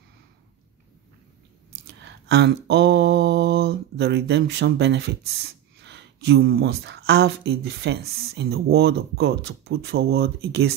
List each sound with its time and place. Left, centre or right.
1.9 s mantra: right